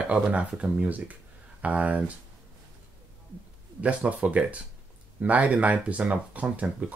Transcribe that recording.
Urban African music. And let's not forget, 99% of content we